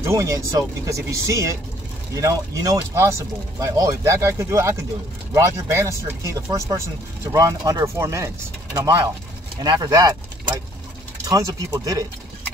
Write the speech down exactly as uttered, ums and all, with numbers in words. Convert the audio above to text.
Doing it. So because if you see it, you know, you know it's possible. Like, oh, if that guy could do it, I can do it. Roger Bannister became the first person to run under four minutes in a mile. And after that, like, tons of people did it.